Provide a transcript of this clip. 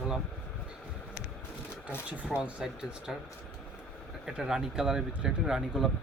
হলাম। এটা হচ্ছে ফ্রন্ট সাইড ড্রেসটার। এটা রানী কালারের ভিতরে, একটা রানী গোলাপ।